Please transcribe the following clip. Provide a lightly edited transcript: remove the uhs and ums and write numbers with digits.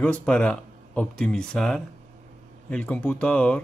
Para optimizar el computador.